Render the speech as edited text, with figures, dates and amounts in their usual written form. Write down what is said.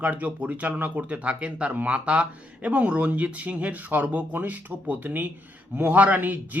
কার্য পরিচালনা করতে থাকেন তার মাতা এবং রঞ্জিত সিংহের সর্বকনিষ্ঠ পত্নী মহারানী।